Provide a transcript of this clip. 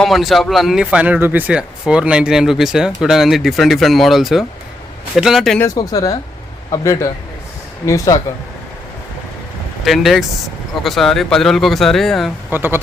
మన షాప్లో అన్ని 500 రూపీసే, 499 రూపీసే. చూడండి, అన్ని different different models. ఎట్లా 10 డేస్కి ఒకసారి update, new stock? 10 days ఒకసారి, 10 రోజులకి ఒకసారి కొత్త కొత్త.